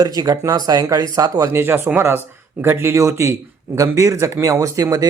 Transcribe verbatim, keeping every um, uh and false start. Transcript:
सदरची घटना सायंकाळी सात वाजण्याच्या सुमारास घडलेली होती. गंभीर जखमी अवस्थेमध्ये.